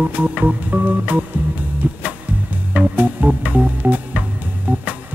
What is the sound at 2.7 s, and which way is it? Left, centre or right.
Music, right.